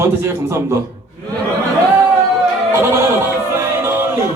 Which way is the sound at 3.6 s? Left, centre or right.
Right.